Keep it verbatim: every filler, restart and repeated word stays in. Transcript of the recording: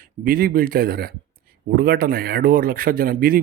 ಬೀದಿಗೆ ಬೀಳ್ತಾ ಇದ್ದಾರೆ. ಹುಡುಗಾಟನ ಎರಡೂವರೆ ಲಕ್ಷ ಜನ ಬೀದಿಗೆ.